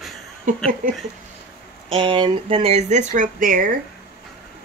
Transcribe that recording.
And then there's this rope there.